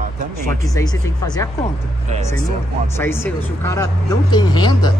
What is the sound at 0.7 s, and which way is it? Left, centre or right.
Speech, centre.